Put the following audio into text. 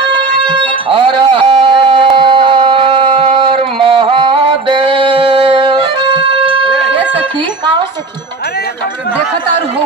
हर हर महादेव। ए सखी, का हो सखी? देखत और।